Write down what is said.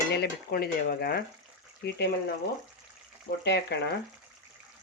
ಎಣ್ಣೆಲ್ಲ ಬಿಟ್ಕೊಂಡಿದೆ ಇವಾಗ. ಈ ಟೈಮಲ್ಲಿ ನಾವು ಮೊಟ್ಟೆ ಹಾಕೋಣ.